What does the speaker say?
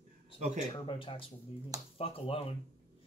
So Okay. TurboTax will leave me the fuck alone.